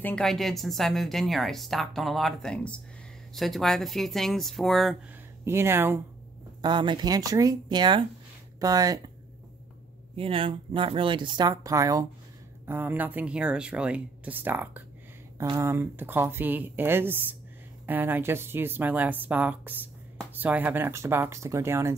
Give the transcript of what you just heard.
Think I did since I moved in here. I stocked on a lot of things. So do I have a few things for, you know, my pantry? Yeah, but, you know, not really to stockpile. Nothing here is really to stock. The coffee is, and I just used my last box. So I have an extra box to go down and